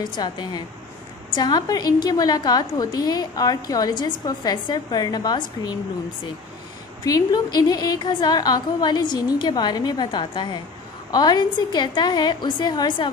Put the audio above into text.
चाहते हैं, जहां पर इनकी मुलाकात होती है आर्कियोलॉजिस्ट प्रोफेसर बरनबास ग्रीनब्लूम से। ग्रीनब्लूम इन्हें 1000 आंखों वाले जीनी के बारे में बताता है और इनसे कहता है उसे हर।